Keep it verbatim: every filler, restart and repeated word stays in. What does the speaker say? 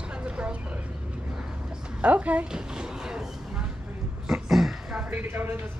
Tons of girls clothes. Okay. She is not ready. She's got ready to go to this.